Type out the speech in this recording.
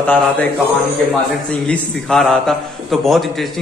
बता रहा था, एक कहानी के माध्यम से इंग्लिश सिखा रहा था, तो बहुत इंटरेस्टिंग।